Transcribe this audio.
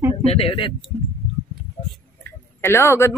Dali ulit. Hello, good.